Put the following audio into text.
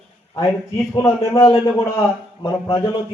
ఆయన తీసుకున్న నిర్ణయాలన్నీ కూడా మన ప్రజలు.